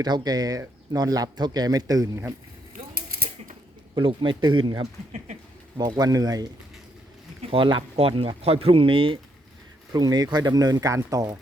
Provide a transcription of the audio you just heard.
เถ้าแก่นอนหลับเถ้าแก่ไม่ตื่นครับ ปลุกไม่ตื่นครับ บอกว่าเหนื่อย ขอหลับก่อนว่ะค่อยพรุ่งนี้ พรุ่งนี้ค่อยดำเนินการต่อ